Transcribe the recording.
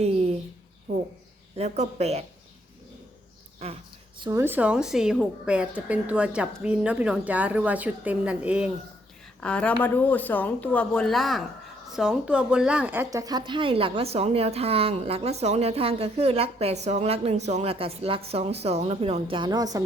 4 6 แล้วก็ 8 อ่ะ 0 2 4 6 8 จะเป็นตัวจับวินเนาะพี่น้องจ๋าหรือว่าชุดเต็มนั่นเอง เรามาดู 2 ตัวบนล่าง 2 ตัวบนล่างแอดจะคัดให้หลักละ 2 แนวทาง หลักละ 2 แนวทางก็คือหลัก 8 2 หลัก 1 2 หลักกับหลัก 2 2เนาะพี่น้องจ๋าเนาะสำ